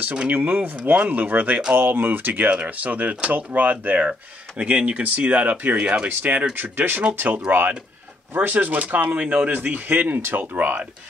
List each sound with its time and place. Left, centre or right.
0.3 s speech: right
1.8 s speech: right
2.5 s speech: right
8.4 s speech: right